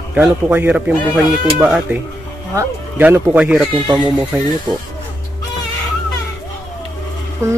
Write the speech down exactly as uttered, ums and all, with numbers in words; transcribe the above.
Gaano po kahirap yung buhay niyo po ba, ate? Ha? Gaano po kahirap yung pamumuhay niyo po? Kung